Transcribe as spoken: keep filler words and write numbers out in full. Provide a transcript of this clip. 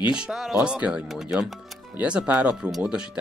Is azt kell, hogy mondjam, hogy ez a pár apró módosítás.